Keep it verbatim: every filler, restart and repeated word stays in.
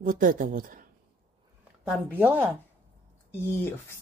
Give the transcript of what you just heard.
Вот это вот. Там белая и в